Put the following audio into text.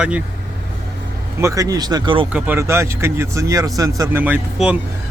Механічна коробка передач, кондиціонер, сенсорний магнітофон.